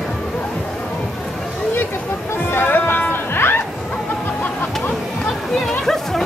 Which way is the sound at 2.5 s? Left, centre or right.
Left.